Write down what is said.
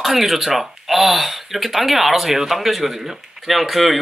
하는 게 좋더라. 아, 이렇게 당기면 알아서 얘도 당겨지거든요. 그냥 그.